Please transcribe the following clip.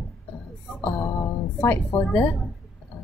fight for the